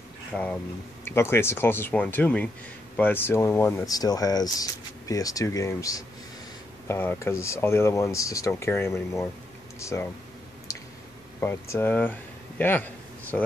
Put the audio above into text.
Luckily, it's the closest one to me, but it's the only one that still has PS2 games, because all the other ones just don't carry them anymore. So, but yeah, so.